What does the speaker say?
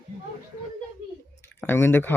আমি কিন্তু।